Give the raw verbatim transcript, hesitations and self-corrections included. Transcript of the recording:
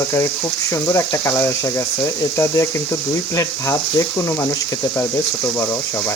তরকারি খুব সুন্দর একটা কালার এসে গেছে। এটা দিয়ে কিন্তু দুই প্লেট ভাত যে কোনো মানুষ খেতে পারবে, ছোট বড় সবাই।